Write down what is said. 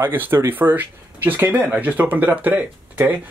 August 31st. Just came in. I just opened it up today. Okay.